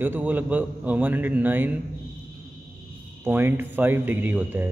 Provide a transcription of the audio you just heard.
हो तो वो लगभग 109.5 डिग्री होता है।